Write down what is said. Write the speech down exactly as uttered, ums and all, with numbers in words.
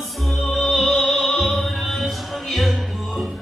Horas vagueando.